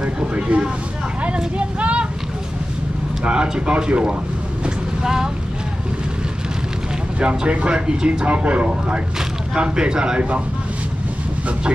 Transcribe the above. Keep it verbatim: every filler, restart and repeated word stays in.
讲袂起。来两千块。来啊，一包少啊。包。两千块已经超过了，来，干贝再来一包，两千。